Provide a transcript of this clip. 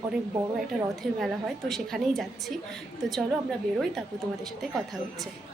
অনেক বড় একটা রথের মেলা হয়, তো সেখানেই যাচ্ছি। তো চলো আমরা বেরোই, তারপর তোমাদের সাথে কথা হচ্ছে।